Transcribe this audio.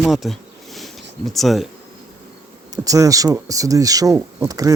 Мати. Бо це я що сюди йшов, відкрив.